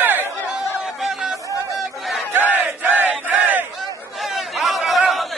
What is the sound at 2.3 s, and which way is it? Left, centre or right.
Battle cry, right.